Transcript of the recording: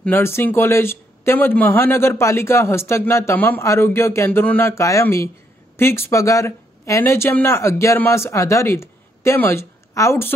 Nursing college તેમજ મહાનગરપાલિકા હસ્તકના તમામ આરોગ્ય કેન્દ્રોના કાયમી ફિક્સ પગાર, એનએચએમના 11 માસ આધારિત તેમજ.